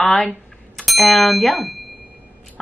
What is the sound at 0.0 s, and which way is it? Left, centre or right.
Speech, centre.